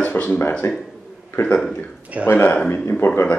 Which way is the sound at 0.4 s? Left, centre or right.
Left.